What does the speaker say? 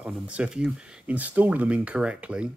On them. So if you install them incorrectly,